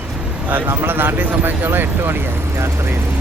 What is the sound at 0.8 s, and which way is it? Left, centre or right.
Speech, right.